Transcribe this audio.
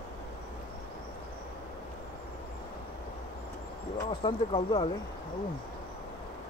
Lleva bastante caudal, ¿eh? Aún.